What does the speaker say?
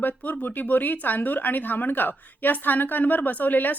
हैबतपूर, बुटीबोरी, चांदूर आणि धामणगाव या स्थानकांवर बसवलेल्या.